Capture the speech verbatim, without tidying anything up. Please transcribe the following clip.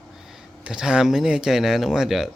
แต่ไทม์ไม่แน่ใจนะนะว่าเดี๋ยว